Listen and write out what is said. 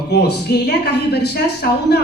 Course. गेल्या काही वर्षात शाहूनं.